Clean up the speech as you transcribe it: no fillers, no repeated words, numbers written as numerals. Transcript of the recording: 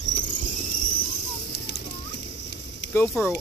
Go for a